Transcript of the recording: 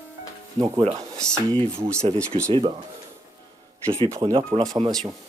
Donc voilà, si vous savez ce que c'est, je suis preneur pour l'information.